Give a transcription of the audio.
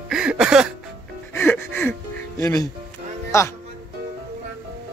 Ini. Ah.